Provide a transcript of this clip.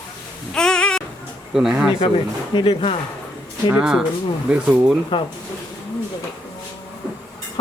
ตัวไหน50 นี่ครับนี่เลข5นี่เลข0 เลข0 ครับ